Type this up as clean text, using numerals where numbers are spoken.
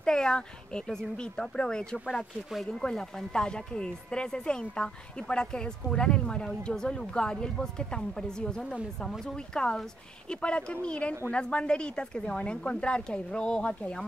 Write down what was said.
Los invito, aprovecho para que jueguen con la pantalla que es 360 y para que descubran el maravilloso lugar y el bosque tan precioso en donde estamos ubicados y para que miren unas banderitas que se van a encontrar, que hay roja, que hay amarilla.